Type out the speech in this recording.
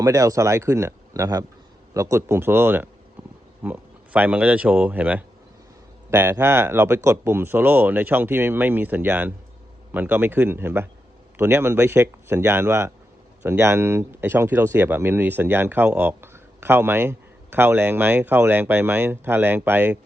ไม่ได้เอาสไลด์ขึ้นนะครับ เรากดปุ่มโซโล่เนี่ย ไฟมันก็จะโชว์เห็นไหม แต่ถ้าเราไปกดปุ่มโซโล่ในช่องที่ไม่มีสัญญาณ มันก็ไม่ขึ้นเห็นปะตัวเนี้ยมันไว้เช็คสัญญาณว่าสัญญาณไอช่องที่เราเสียบอ่ะมันมีสัญญาณเข้าออกเข้าไหมเข้าแรงไหมเข้าแรงไปไหมถ้าแรงไป